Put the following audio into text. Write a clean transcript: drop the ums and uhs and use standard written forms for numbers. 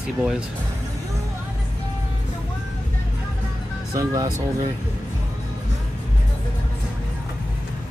Boys. Sunglass holder.